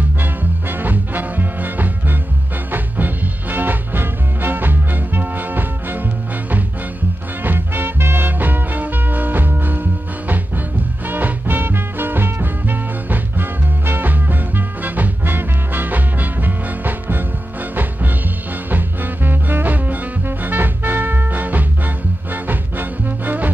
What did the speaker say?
(no speech)